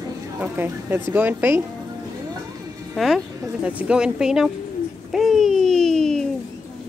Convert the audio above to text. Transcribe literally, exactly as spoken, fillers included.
Okay, let's go and pay. Huh? Let's go and pay now. Pay!